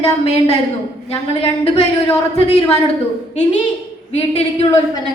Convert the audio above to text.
അമ്മയുണ്ടായിരുന്നു. ഞങ്ങൾ രണ്ടുപേരും ഒരു ഉറച്ച തീരുമാനമെടുത്തു, ഇനി വീട്ടിലേക്കുള്ള ഉൽപ്പന്നങ്ങൾ.